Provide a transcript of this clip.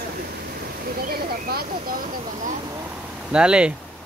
Quítate los zapatos, te van a resbalar. Dale.